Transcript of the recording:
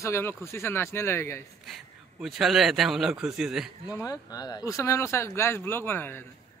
हम लोग खुशी से नाचने लगे गाइस, उछल रहे थे हम लोग खुशी से। उस समय हम लोग गाइस ब्लॉग बना रहे थे।